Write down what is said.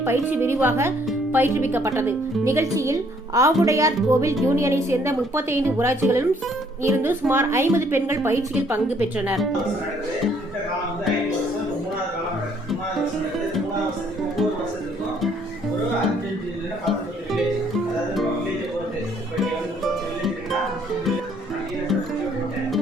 பயிற்சி விரிவாக பயிற்றுவிக்கப்பட்டது. நிகழ்ச்சியில் ஆவுடையார் கோவில் யூனியனை சேர்ந்த 35 ஊராட்சிகளிலும் இருந்து சுமார் 50 பெண்கள் பயிற்சியில் பங்கு பெற்றனர். வருஷம் நடக்குது. இந்த காலம் வந்து 5 வருஷம். இப்போ மூணாவது காலம் நடக்குது. மூணாவது வருஷம் நடக்குது. மூணாவது வருஷத்துக்கு ஒவ்வொரு வருஷத்துக்கும் ஒரு அஞ்சு அஞ்சு இல்லைன்னா 10 10 வில்லேஜ். அதாவது நம்ம வில்லேஜை பொறுத்து. இப்போ இங்கே வந்து 30 வில்லேஜ் இருக்குன்னா 30 வில்லேஜ் நான் கீழே போட்டேன்.